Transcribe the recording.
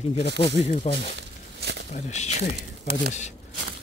I can get up over here by this tree, by this.